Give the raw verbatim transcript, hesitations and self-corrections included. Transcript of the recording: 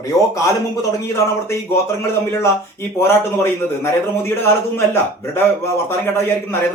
എത്രയോ കാലം മുമ്പ് തുടങ്ങിയതാണ് അവിടുത്തെ ഈ ഗോത്രങ്ങൾ തമ്മിലുള്ള ഈ പോരാട്ടം എന്ന് പറയുന്നത്. നരേന്ദ്രമോദിയുടെ കാലത്തൊന്നുമല്ല. ഇവരുടെ വർത്താനം കേട്ടാ വിചാരിക്കും നരേന്ദ്ര.